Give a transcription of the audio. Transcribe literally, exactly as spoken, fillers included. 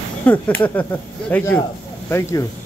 Thank you. Thank you.